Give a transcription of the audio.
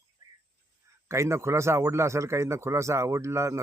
काहींना खुलासा आवडला असेल, काहींना खुलासा आवडला.